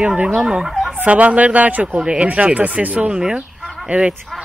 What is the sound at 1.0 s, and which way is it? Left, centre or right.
Speech, right.